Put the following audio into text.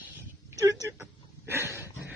Çocuk.